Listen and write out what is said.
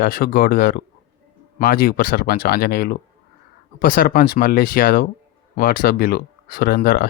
అశోక్ గౌడ్ గారు, మాజీ ఉప సర్పంచ్ ఆంజనేయులు, ఉప సర్పంచ్ మల్లేష్ యాదవ్, వార్డు సభ్యులు సురేందర్.